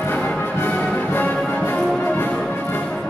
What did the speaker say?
(no speech)